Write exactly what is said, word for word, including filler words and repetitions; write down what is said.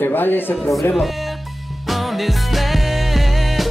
Que vaya ese problema. On this land.